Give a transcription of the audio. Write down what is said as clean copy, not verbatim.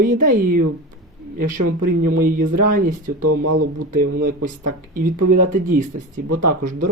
Ідеєю, якщо ми порівнюємо її з реальністю, то мало бути воно якось так і відповідати дійсності, бо також.